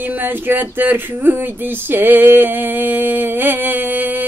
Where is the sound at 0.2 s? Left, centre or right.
Right.